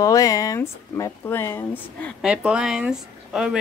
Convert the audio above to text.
Plans, my plans, my plans.